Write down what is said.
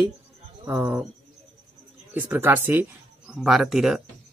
इस प्रकार से 12-13।